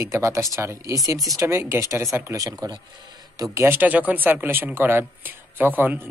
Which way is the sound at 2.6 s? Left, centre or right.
Right.